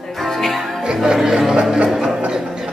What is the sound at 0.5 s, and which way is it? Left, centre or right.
Music, centre.